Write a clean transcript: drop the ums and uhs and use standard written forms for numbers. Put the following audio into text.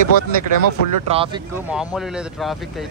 అయిపోతుంది. ఇక్కడేమో full traffic, మామూలుగా లేదు ట్రాఫిక్ అయితే.